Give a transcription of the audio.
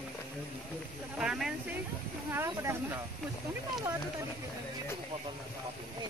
Panen sih, ngalah pada mah. Ini bawa tuh tadi.